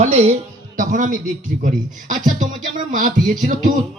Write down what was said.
বলে তখন আমি বিক্রি করি। আচ্ছা, তোমাকে আমার মা দিয়েছিল তো।